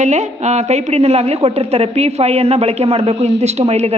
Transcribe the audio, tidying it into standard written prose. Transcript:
ಮೇಲೆ ಕೈಪಿಡಿನಲ್ಲಾಗಲಿ ಕೊಟ್ಟಿರ್ತಾರೆ, P5 ಅನ್ನು ಬಳಕೆ ಮಾಡಬೇಕು ಇಂತಿಷ್ಟು ಮೈಲಿಗಲ್ಲು.